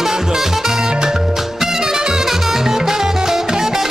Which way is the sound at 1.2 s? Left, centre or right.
Centre.